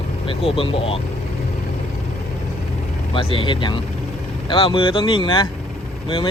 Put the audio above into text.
แมคโครเบิ่งบ่ออก ว่าสิเฮ็ดหยัง แต่ว่ามือต้องนิ่งนะ มือไม่